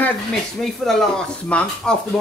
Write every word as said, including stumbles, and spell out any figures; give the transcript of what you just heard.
Have missed me for the last month after my